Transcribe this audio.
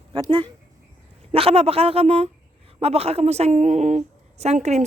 Kat na. Naka mabakal kamo. Mabakal kamo sang cream.